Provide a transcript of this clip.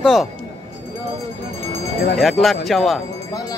তো 1 লাখ চাওয়া।